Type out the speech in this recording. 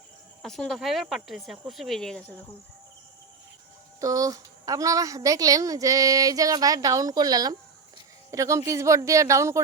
আর সন্ধ্যা ফাইভের পাট্রিসা কুশি বেরিয়ে গেছে দেখুন। তো আপনারা দেখলেন যে এই জায়গাটায় ডাউন করে নিলাম, এরকম পিসবোর্ড দিয়ে ডাউন করে।